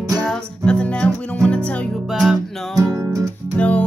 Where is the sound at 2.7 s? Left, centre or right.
Right.